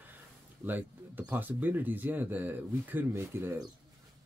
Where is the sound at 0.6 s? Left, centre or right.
Right.